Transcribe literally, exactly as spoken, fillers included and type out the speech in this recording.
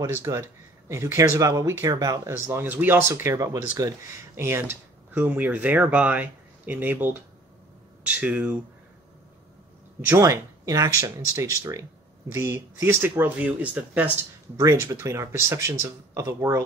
What is good, and who cares about what we care about as long as we also care about what is good, and whom we are thereby enabled to join in action in stage three. The theistic worldview is the best bridge between our perceptions of, of a world.